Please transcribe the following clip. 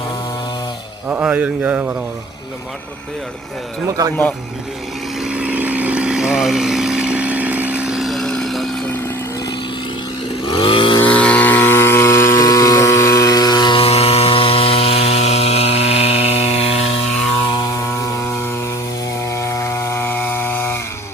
ஆ ஆ இருங்க, வரோம் வரோம். இந்த மாற்றத்தை அடுத்த சும்மா கலெக்ட். வீடியோவில். ஆ. எந்த அளவுக்கு தாக்கம்.